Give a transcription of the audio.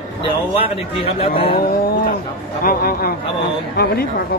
เดี๋ยวว่ากันอีกทีครับแล้วแต่ผู้จัดครับ เอา ครับผม เอาวันนี้ฝาก